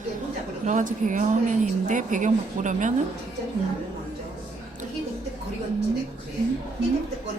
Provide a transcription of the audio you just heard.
여러 가지 배경화면이 있는데 배경 바꾸려면은.